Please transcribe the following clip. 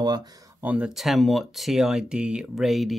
On the 10 watt TIDRadio.